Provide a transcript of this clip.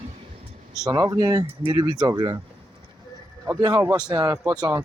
Szanowni mili widzowie, odjechał właśnie pociąg.